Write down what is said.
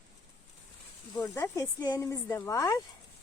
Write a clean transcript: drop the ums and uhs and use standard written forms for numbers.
Burada fesleğenimiz de var.